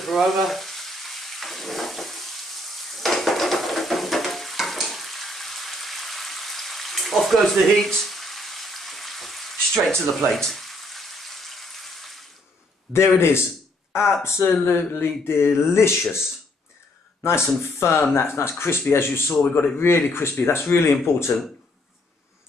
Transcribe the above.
Aroma. Off goes the heat, straight to the plate. There it is, absolutely delicious. Nice and firm, that's nice crispy, as you saw, we got it really crispy, that's really important.